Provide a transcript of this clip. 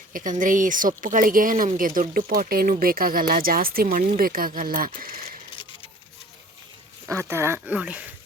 ಯಾಕಂದರೆ ಈ ಸೊಪ್ಪುಗಳಿಗೆ ನಮಗೆ ದೊಡ್ಡ ಪಾಟ್ ಏನು ಬೇಕಾಗಲ್ಲ, ಜಾಸ್ತಿ ಮಣ್ಣು ಬೇಕಾಗಲ್ಲ. ಆ ಥರ ನೋಡಿ.